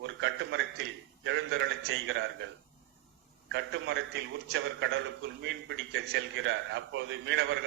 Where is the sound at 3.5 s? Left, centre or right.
Right.